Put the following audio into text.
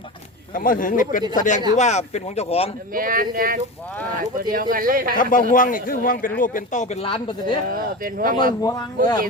คำว่าหึงนี่เป็นแสดงถือว่าเป็นของเจ้าของ แม่นแม่นตัวเดียวกันเลย คำว่าห่วงนี่คือห่วงเป็นลูกเป็นเต้าเป็นหลานไปสิ เออเป็นห่วง คำว่าห่วงเออ